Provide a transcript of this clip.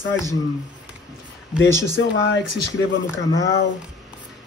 Mensagem. Deixe o seu like, se inscreva no canal.